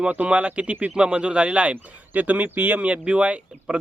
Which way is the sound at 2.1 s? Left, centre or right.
Right.